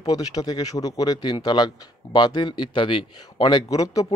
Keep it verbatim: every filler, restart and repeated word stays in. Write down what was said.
প্রতিষ্ঠা থেকে শুরু করে তিন তালাক বাতিল ইত্যাদি অনেক গুরুত্বপূর্ণ।